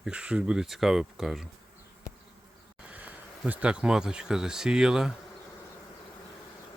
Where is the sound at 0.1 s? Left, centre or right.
Centre.